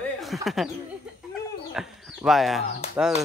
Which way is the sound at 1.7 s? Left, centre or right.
Centre.